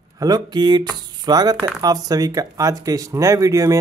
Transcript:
Hello kids, स्वागत है आप सभी का आज के इस नए वीडियो में।